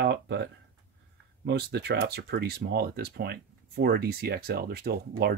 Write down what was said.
But most of the traps are pretty small at this point for a DCXL. They're still